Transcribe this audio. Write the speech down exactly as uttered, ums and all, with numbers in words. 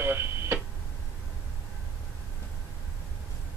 Var.